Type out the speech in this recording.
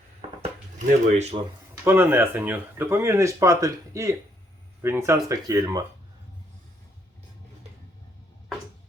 Не вийшло. По нанесенню допоміжний шпатель і венеціанська кельма.